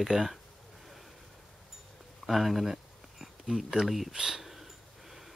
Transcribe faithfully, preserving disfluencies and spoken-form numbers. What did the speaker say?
And I'm gonna eat the leaves.